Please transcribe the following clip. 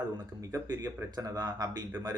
அது உனக்கு மிகப்பெரிய பிரச்சனை தான் அப்படின்ற மாதிரி.